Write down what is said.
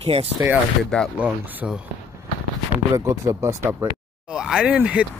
Can't stay out here that long, so I'm gonna go to the bus stop right now. I didn't hit